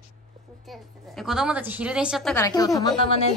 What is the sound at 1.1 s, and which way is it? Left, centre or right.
A woman's voice, centre.